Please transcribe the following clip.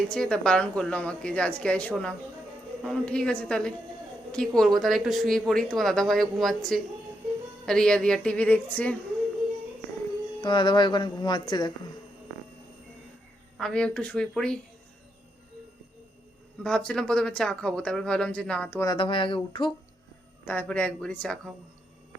তা বারণ করলো আমাকে যে আজকে আইসো না। ঠিক আছে, তাহলে কি করবো, তাহলে একটু শুয়ে পড়ি। তোমার দাদাভাইও ঘুমাচ্ছে, রিয়া দিয়া টিভি দেখছে, তোমার দাদাভাই ওখানে ঘুমাচ্ছে দেখো। আমি একটু শুয়ে পড়ি। ভাবছিলাম প্রথমে চা খাবো, তারপর ভাবলাম যে না, তোমার দাদাভাই আগে উঠুক, তারপরে একবারই চা খাবো।